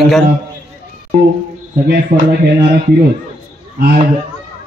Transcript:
सगळ्या स्पर्धा खेळणारा फिरोज आज.